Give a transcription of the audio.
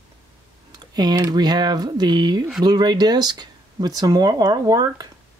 And we have the Blu-ray disc with some more artwork.